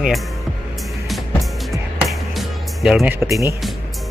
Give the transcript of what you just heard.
Ya. Dalamnya seperti ini.